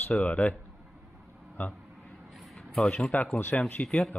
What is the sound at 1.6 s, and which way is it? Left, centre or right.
Speech, left.